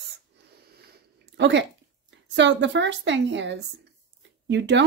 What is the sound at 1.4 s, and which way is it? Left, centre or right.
Speech, right.